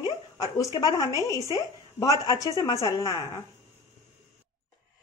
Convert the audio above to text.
और उसके बाद हमें इसे बहुत अच्छे से मसलना है।